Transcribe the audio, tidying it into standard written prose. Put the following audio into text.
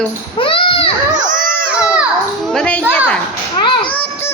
બધા ગયા હતા.